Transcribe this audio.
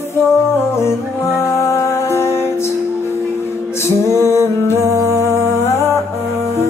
In white tonight.